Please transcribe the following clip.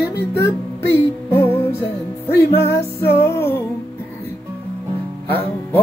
Give me the beat, boys, and free my soul. I